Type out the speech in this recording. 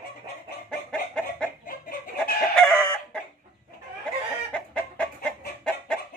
(no speech)